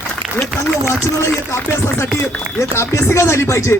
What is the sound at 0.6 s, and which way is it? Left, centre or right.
Speech, left.